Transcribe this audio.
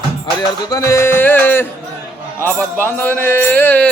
Hari హరసుతనే ఆపద్బాంధవనే.